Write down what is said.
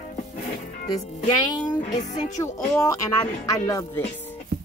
This Gain essential oil, and I love this.